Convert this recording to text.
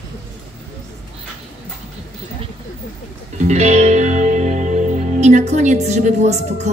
I na koniec, żeby było spokojnie.